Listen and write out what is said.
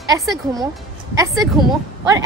ऐसे घूमो, ऐसे घूमो और।